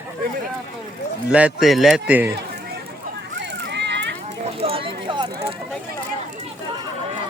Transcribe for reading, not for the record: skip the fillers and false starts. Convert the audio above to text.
Lete, lete.